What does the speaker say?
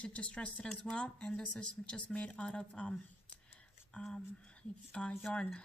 To distress it as well, and this is just made out of yarn.